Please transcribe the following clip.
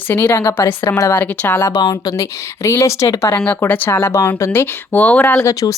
సినీ రంగ పరిశ్రమల వారికి చాలా బాగుంటుంది. రియల్ ఎస్టేట్ పరంగా కూడా చాలా బాగుంటుంది. ఓవరాల్గా.